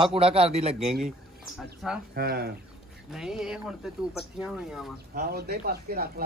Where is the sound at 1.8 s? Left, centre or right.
Centre.